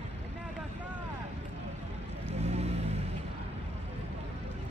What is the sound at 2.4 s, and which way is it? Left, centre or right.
Vehicle, right.